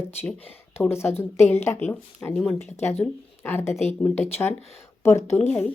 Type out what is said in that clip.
कच्ची. थोडंसं अजून तेल टाकलं आणि म्हटलं की अजून अर्धा ते 1 मिनटं छान परतून घ्यावी.